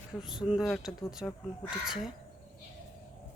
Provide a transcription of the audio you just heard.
খুব সুন্দর একটা ধুতরা ফুল ফুটেছে।